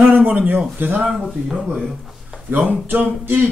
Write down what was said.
계산하는 거는요. 계산하는 것도 이런 거예요. 0.1.